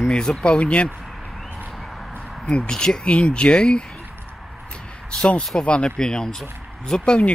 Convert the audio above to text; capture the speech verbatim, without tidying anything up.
Zupełnie gdzie indziej są schowane pieniądze. Zupełnie.